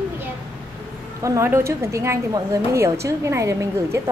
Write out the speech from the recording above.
Con nói đôi chút bằng tiếng Anh thì mọi người mới hiểu chứ. Cái này là mình gửi cho.